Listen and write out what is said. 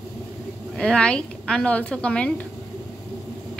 Like and also comment.